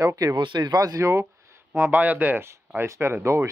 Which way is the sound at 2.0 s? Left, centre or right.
Right.